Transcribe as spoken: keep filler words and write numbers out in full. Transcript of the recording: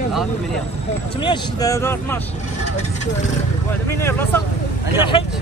ثمانية. ثمانية جلده، هذا اثناش. فين هي البلاصة؟ فين حي؟